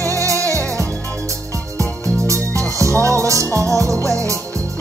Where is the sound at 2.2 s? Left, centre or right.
Right.